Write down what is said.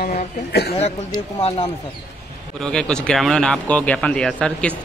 मेरा कुलदीप कुमार नाम है सर। पूर्व के कुछ ग्रामीणों ने आपको ज्ञापन दिया सर, किस